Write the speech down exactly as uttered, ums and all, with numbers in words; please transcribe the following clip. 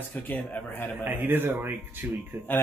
Cookie I've ever had in my life. And he doesn't like chewy cookies. And